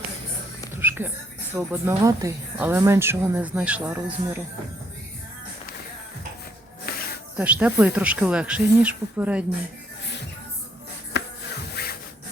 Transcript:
Трошки свободноватий, але меншого не знайшла розміру. Теж теплий, трошки легший, ніж попередній.